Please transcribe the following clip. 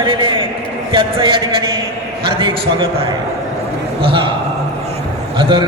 आलेले त्यांचं या ठिकाणी हार्दिक स्वागत आहे. पहा, आदर.